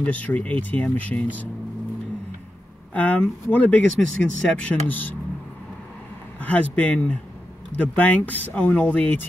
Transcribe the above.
Industry ATM machines. One of the biggest misconceptions has been the banks own all the